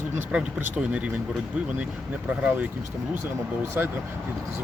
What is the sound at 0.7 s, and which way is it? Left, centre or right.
Speech, centre.